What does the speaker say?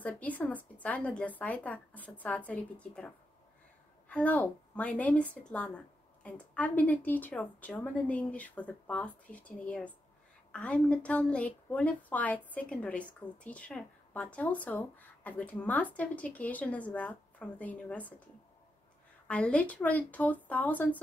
Записано специально для сайта Ассоциации репетиторов. Hello, my name is Svetlana, and I've been a teacher of German and English for the past 15 years. I'm not only a qualified secondary school teacher, but also I've got a Master of Education as well from the university. I literally taught thousands.